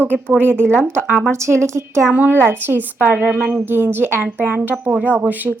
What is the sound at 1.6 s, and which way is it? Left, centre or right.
Speech, right.